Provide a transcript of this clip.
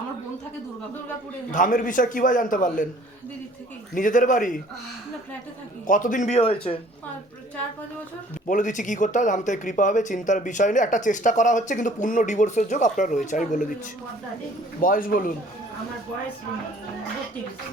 আমার বোন থাকে দুর্গাপুরে। ধামের বিষয় কিভাবে জানতে পারলেন? দিদির থেকেই। নিজেদের বাড়ি? না, ফ্ল্যাটে থাকি। কতদিন বিয়ে হয়েছে? আর 4-5 বছর। বলে দিচ্ছি কি করতে হবে, ধাম থেকে কৃপা হবে, চিন্তার বিষয় নেই। একটা চেষ্টা করা হচ্ছে, কিন্তু পূর্ণ ডিভোর্সের যোগ আপনার রয়েছে, আমি বলে দিচ্ছি। বয়স বলুন। আমার বয়স 32।